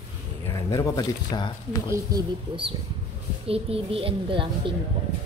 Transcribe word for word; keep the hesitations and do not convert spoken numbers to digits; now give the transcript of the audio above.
Ayan. Meron pa ba dito sa Yung A T V po, sir. A T V and glamping po.